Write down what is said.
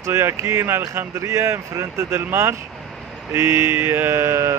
Estoy aquí en Alejandría, enfrente del mar, y.